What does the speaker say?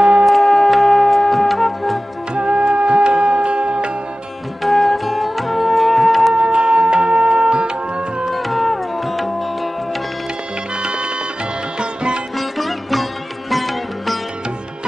(no speech)